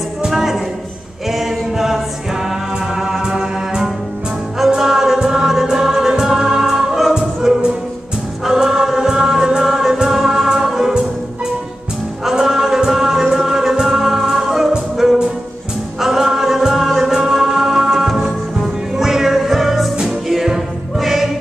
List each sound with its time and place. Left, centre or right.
0.2 s music: centre
1.3 s choir: centre
3.0 s music: centre
12.3 s music: centre